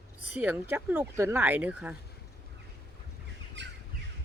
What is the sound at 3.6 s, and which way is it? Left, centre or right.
Bird, right.